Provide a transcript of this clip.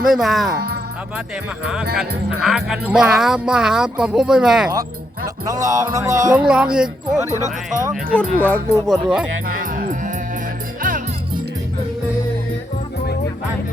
ไม่มา เอามาแต่มาหากันหากัน มาหาประพบไม่มา น้องรองน้องรอง ลองลองอีกโอ้ย น้องท้อง ปวดหัวกูปวดหัว แดงไง